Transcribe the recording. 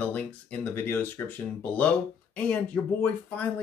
The link's in the video description below. And your boy finally